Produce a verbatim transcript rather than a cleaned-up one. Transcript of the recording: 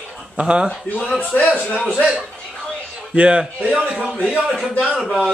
Uh huh. He went upstairs and that was it. Yeah. He only come he only come down about.